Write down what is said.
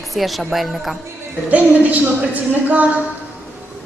Олексія Шабельника. День медичного працівника.